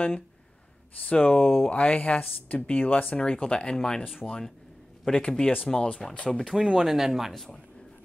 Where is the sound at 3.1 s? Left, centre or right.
Left.